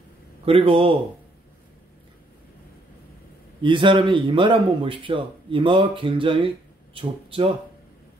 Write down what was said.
그리고 이 사람의 이마를 한번 보십시오. 이마가 굉장히 좁죠.